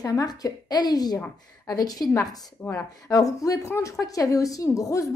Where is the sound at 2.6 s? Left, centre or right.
Left.